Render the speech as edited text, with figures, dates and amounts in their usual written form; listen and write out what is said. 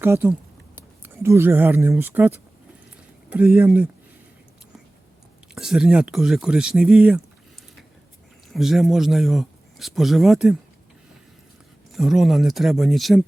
Мускатом. Дуже гарний мускат, приємний. Зернятко вже коричневіє, вже можна його споживати. Грона не треба нічим.